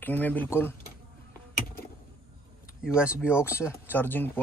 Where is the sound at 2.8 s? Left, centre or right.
Centre.